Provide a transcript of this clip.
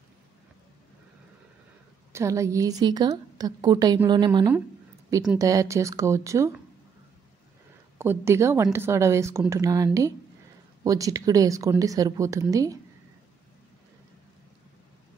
చాలా ఈజీగా తక్కువ టైంలోనే మనం వీటిని తయారు చేసుకోవచ్చు. కొద్దిగా వంట సోడా వేసుకుంటున్నానండి. ఓ చిటికెడు వేసుకోండి, సరిపోతుంది.